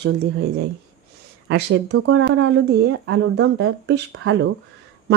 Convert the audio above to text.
জলদি হয়ে যায়। আর সেদ্ধ করা আলু দিয়ে আলুর দমটা বেশ ভালো।